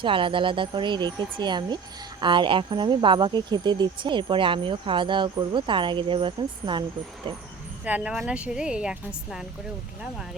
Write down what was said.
আলাদা আলাদা করেই রেখেছি আমি। আর এখন আমি বাবাকে খেতে দিচ্ছি, এরপরে আমিও খাওয়া দাওয়া করব। তার আগে যাবো এখন স্নান করতে। রান্নাবান্না সেরে এই এখন স্নান করে উঠলাম। আর